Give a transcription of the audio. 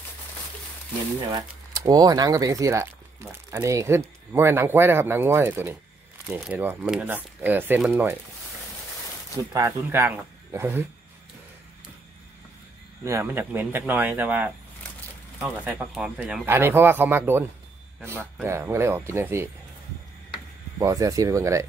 เหม็นใช่ไหม โอ้ หนังก็เป็นจังซี่แหละ บ่ อันนี้คือบ่แม่นหนังควายนะครับ หนังงัวนี่ตัวนี้ นี่เห็นบ่ มัน เห็นบ่ เออ เส้นมันน้อย จุดผ่าศูนย์กลางครับ เนื้อมันอยากเหม็นจักหน่อย แต่ว่าเฮาก็ใส่ผักหอมใส่หยังมันก็ อันนี้เพราะว่าเขาหมักโดน นั่นบ่ มันก็เลยออกกลิ่นจังซี่ บ่เชื่อซิมไปเบิ่งก็ได้